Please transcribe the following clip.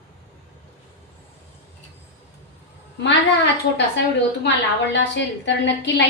माझा हा छोटासा व्हिडिओ तुम्हाला आवडला असेल तर नक्की लाईक.